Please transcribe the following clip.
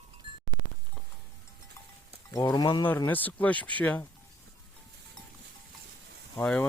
Ormanlar ne sıklaşmış ya. Hayvan.